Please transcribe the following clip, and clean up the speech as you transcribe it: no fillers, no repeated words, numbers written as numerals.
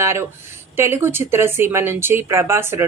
తెలుగు చిత్రసీమ నుంచి ప్రభాస్.